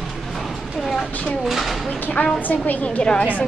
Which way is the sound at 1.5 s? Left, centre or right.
Centre.